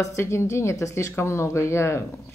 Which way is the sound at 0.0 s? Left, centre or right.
Left.